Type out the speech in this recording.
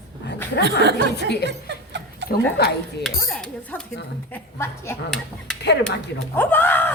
아니, 그러면 안 되지. 경우가 아니지. 그래, 역사도 있는데. 맞지? 어, 폐를 만지놓고. 어머!